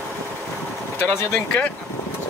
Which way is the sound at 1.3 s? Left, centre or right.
Centre.